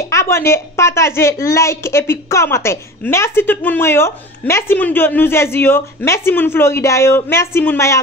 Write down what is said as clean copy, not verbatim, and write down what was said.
Abòne, pataje, like epi kòmante. Mèsi tout moun mwen yo. Mèsi moun New Jersey yo. Mèsi moun Florida yo. Mèsi moun Miami.